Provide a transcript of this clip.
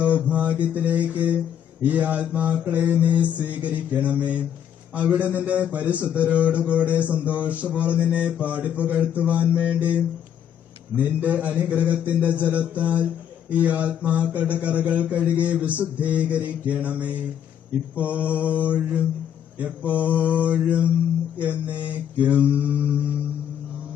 സൗഭാഗ്യത്തിലേക്ക് ഈ ആത്മാക്കളെ നീ സ്വീകരിക്കണമേ. അവിടെ നിന്റെ പരിശുദ്ധരോടുകൂടെ സന്തോഷപൂർവ്വം നിന്നെ പാടിപ്പുകഴ്ത്തുവാൻ വേണ്ടി നിന്റെ അനുഗ്രഹത്തിന്റെ ജലത്താൽ ഈ ആത്മാക്കളുടെ കറകൾ കഴുകി വിശുദ്ധീകരിക്കണമേ, ഇപ്പോഴും എപ്പോഴും എന്നേക്കും.